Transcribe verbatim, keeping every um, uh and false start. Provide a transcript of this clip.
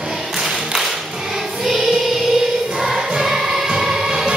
And seize the day.